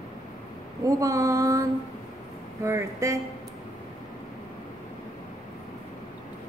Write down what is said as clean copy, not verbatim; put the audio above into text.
5번 절대.